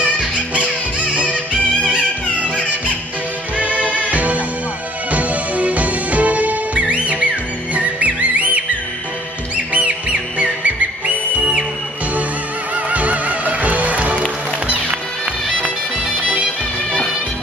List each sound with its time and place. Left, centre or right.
3.5 s music: right
9.7 s music: right
12.7 s music: right